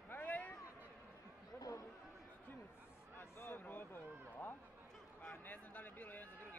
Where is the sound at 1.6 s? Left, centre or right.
Left.